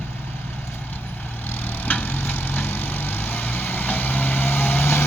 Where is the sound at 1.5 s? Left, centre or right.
Left.